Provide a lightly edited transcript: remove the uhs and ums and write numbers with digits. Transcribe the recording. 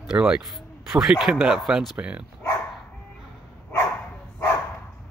They're like breaking that fence, man.